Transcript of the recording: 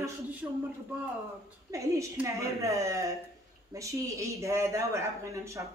خديتهم من الرباط. معليش، حنا غير ماشي عيد هذا وعا بغينا نشارك.